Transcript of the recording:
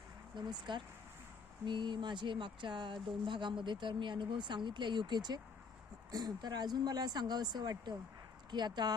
नमस्कार. मी माझे मागच्या दोन भागामध्ये तर मी अनुभव सांगितले UKचे. तर अजून मला सांगावंसं वाटतं की आता.